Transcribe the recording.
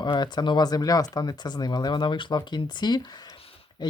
Ця нова земля останеться з ним. Але вона вийшла в кінці.